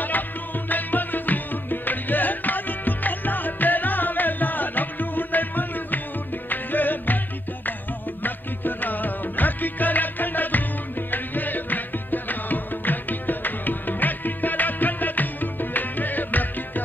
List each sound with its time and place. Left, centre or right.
0.7 s music: left
8.2 s music: left